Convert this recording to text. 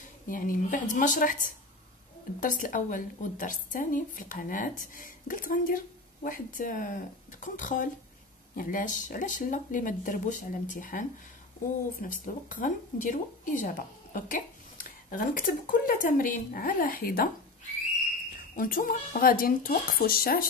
يعني من بعد ما شرحت الدرس الأول والدرس الثاني في القناة، قلت غندير واحد contrôle. علاش لا اللي ما تدربوش على امتحان، وفي نفس الوقت غنديروا اجابه. OK، غنكتب كل تمرين على حده وأنتم غادي توقفوا الشاشة.